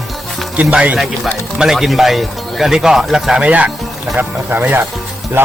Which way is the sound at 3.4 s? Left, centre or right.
Right.